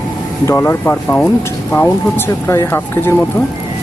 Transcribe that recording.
Dollar per pound. Pound হচ্ছে প্রায় half কেজির মতো।